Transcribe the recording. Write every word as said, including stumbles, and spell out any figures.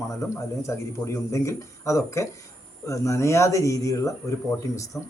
മണലും അല്ലെങ്കിൽ ചകിരിപ്പൊടിയും ഉണ്ടെങ്കിൽ അതൊക്കെ നനയാത്ത രീതിയിലുള്ള ഒരു പോട്ടിംഗ് മിശ്രിതം.